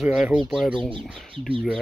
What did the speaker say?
I hope I don't do that.